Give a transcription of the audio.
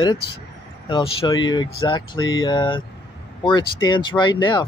Minutes, and I'll show you exactly where it stands right now.